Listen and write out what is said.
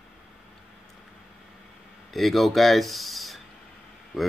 Here you go, guys. We're